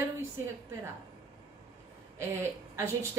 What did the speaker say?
E se recuperaram. A gente